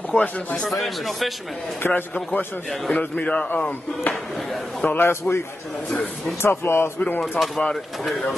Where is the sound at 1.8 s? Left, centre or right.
Left.